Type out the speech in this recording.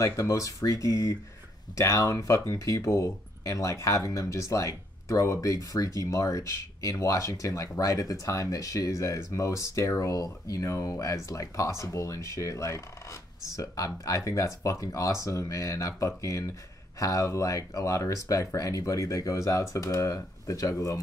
Like the most freaky down fucking people and like having them just like throw a big freaky march in Washington, like right at the time that shit is as most sterile, you know, as like possible and shit. Like, so I think that's fucking awesome, and I fucking have like a lot of respect for anybody that goes out to the Juggalo.